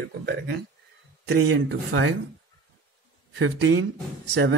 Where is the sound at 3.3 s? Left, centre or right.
Right.